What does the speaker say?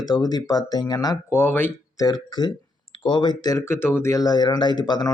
தொகுதி பார்த்தீங்கன்னா கோவை தெற்கு. கோவை தெற்கு தொகுதியில் 2011.